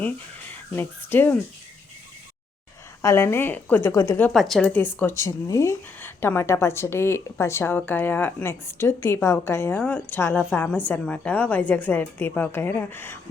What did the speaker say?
Next అలానే కొద్ది కొద్దిగా పచ్చళ్ళు తీసుకొచ్చింది. టమాటా పచ్చడి, పచ్చావకాయ, నెక్స్ట్ తీపావకాయ చాలా ఫేమస్ అనమాట వైజాగ్ సైడ్ తీపావకాయ.